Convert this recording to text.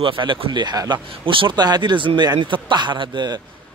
على كل حال. والشرطة هذه لازم يعني تطهر هذا.